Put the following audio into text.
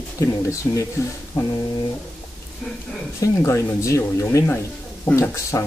てもですね、仙外の字を読めないお客さん。